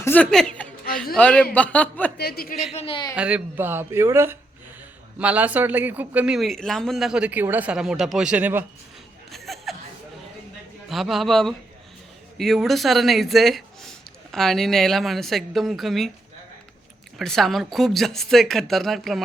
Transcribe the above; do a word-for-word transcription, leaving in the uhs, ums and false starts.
अजून आहे. अरे बाप. ते तिकडे पण आहे. अरे बाप, एवढं मला असं वाटलं की खूप कमी. मी लांबून दाखवते केवढा सारा मोठा पोर्शन आहे बा. हा बा बाबा, एवढं सारं न्यायचं आहे आणि न्यायला माणूस एकदम कमी, पण सामान खूप जास्त आहे, खतरनाक प्रमाण.